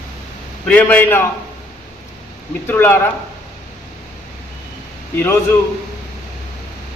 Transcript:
ప్రియమైన మిత్రులారా, ఈరోజు